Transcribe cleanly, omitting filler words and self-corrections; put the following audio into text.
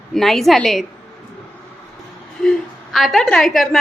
नाही झालेत. आता ट्राय करणार.